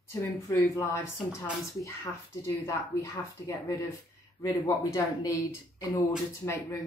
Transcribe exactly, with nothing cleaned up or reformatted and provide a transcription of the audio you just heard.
to improve lives. Sometimes we have to do that. We have to get rid of rid of what we don't need in order to make room.